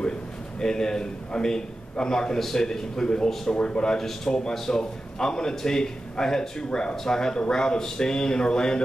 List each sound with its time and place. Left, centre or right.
0.6 s a man's voice: centre